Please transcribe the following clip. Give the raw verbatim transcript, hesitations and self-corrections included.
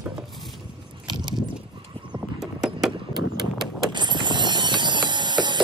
(no speech)